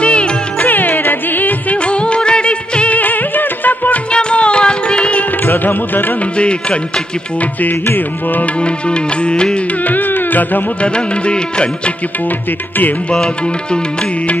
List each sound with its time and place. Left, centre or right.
0.0 s music: left
0.7 s music: left
1.8 s music: left
3.0 s music: left
4.1 s music: left
5.4 s music: left
6.3 s music: left
7.8 s music: left
8.5 s music: left
9.8 s music: left
10.8 s music: left
13.1 s music: centre